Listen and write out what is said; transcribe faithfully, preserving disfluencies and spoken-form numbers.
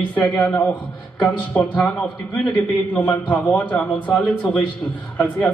Ich sehr gerne auch ganz spontan auf die Bühne gebeten, um ein paar Worte an uns alle zu richten. Als